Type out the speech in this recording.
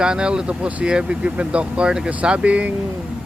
Channel. Ito po si Heavy Equipment Doctor nagsasabing.